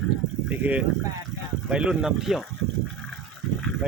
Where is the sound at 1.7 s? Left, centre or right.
Centre.